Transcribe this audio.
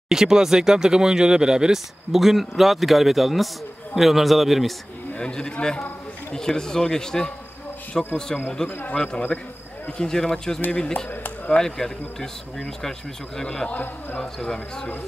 2 Plus reklam takımı oyuncularıyla beraberiz. Bugün rahat bir galibiyet aldınız. Yorumlarınızı alabilir miyiz? Öncelikle ilk yarısı zor geçti. Çok pozisyon bulduk, gol atamadık. İkinci yarı maçı çözmeyi bildik. Galip geldik, mutluyuz. Bugün Yunus kardeşimiz çok güzel goller attı. Ona söz vermek istiyorum.